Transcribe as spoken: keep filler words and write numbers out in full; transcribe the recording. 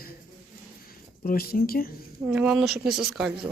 Простенькі. Головне, щоб не соскальзував.